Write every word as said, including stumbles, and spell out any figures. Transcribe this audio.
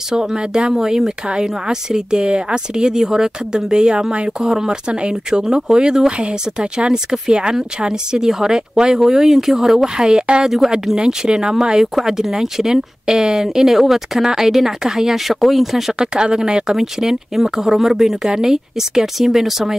Maadaama imika aynu casri dee casriyadii hore ka dambeeya ama aynu ka horumarsan aynu joogno, hooyadu waxay haysataa jaanis ka fiican jaanisyadii hore, waayo hooyooyinkii hore waxay aada ugu cadibnaan jireen ama ay ku cadilnaan jireen inay ubadkana ay dhinac ka hayaan, shaqooyinkan shaqo ka adagna ay qaban jireen. Imika horumar baynu gaarnay, isgaadhsiin baynu samay.